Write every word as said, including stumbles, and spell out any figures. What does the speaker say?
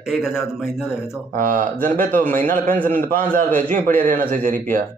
एक हजार तो महीना रहे तो। हाँ जन बे तो महीना पेंशन पांच हजार तो ज्यों पड़े रहना चाहिए रुपया।